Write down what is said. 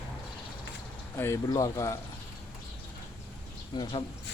ไอ้บุญรอดก็ นะครับ